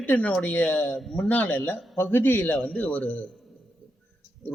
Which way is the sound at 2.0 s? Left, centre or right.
Left.